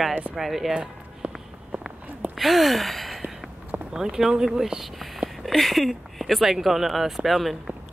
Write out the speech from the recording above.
It's private, yeah. One can only wish. It's like going to Spelman.